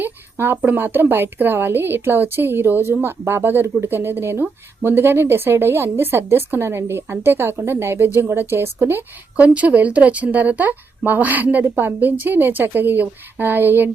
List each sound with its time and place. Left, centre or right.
0.0 s speech: right
9.3 s speech: centre